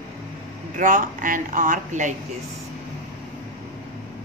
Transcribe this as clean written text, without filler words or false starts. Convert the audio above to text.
Draw an arc like this.